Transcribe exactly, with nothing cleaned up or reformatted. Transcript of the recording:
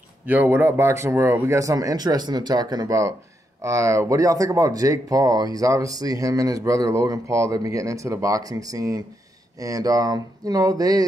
Yo, what up, boxing world? We got something interesting to talking about. Uh, what do y'all think about Jake Paul? He's obviously, him and his brother Logan Paul, they've been getting into the boxing scene. And, um, you know, they...